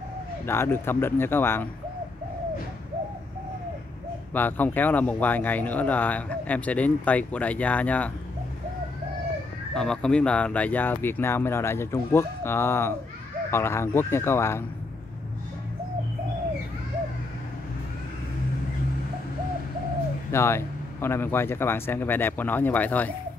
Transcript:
Đã được thẩm định nha các bạn. Và không khéo là một vài ngày nữa là em sẽ đến tay của đại gia nha. Mà không biết là đại gia Việt Nam hay là đại gia Trung Quốc, hoặc là Hàn Quốc nha các bạn. Rồi, hôm nay mình quay cho các bạn xem cái vẻ đẹp của nó như vậy thôi.